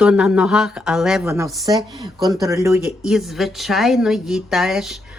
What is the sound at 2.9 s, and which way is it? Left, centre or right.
A woman's voice, centre.